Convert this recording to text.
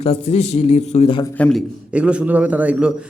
Class 3, she lives with her family. এগুলো সুন্দরভাবে তারা এগুলো।